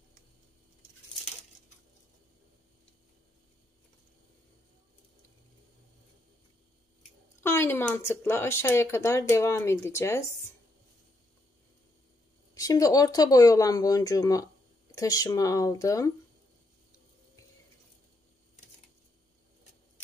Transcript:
Aynı mantıkla aşağıya kadar devam edeceğiz. Şimdi orta boy olan boncuğumu taşıma aldım.